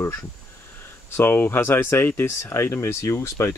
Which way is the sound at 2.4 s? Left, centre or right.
Left.